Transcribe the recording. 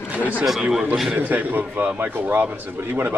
They said you were looking at tape of Michael Robinson, but he went about.